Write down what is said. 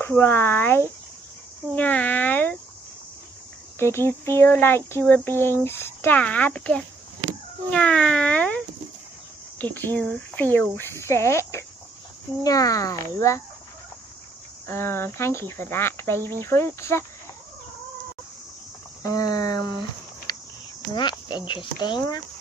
Cry? No. Did you feel like you were being stabbed? No. Did you feel sick? No. Thank you for that, baby fruits. That's interesting.